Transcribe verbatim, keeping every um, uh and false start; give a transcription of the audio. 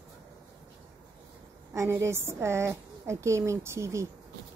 And it is uh, a gaming T V.